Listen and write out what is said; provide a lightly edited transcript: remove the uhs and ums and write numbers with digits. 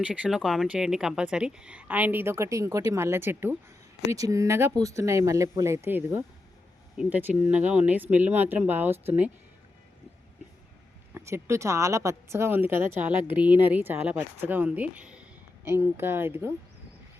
సెక్షన్లో కామెంట్ చేయండి compulsory. And ఇదొకటి, ఇంకోటి మల్లె చెట్టు. ఇవి చిన్నగా పూస్తున్నాయి మల్లెపూలు అయితే. ఇదిగో ఇంత చిన్నగా ఉన్నాయి, స్మెల్ మాత్రం బాగా వస్తున్నాయి. చెట్టు చాలా పచ్చగా ఉంది కదా, చాలా గ్రీనరీ, చాలా పచ్చగా ఉంది. ఇంకా ఇదిగో.